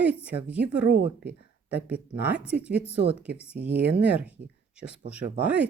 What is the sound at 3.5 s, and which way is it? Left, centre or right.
Speech, right.